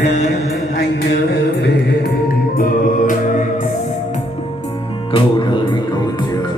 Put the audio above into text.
Anh nhớ bên bờ, câu đợi câu chờ.